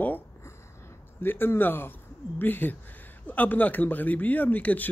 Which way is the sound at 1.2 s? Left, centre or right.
Left.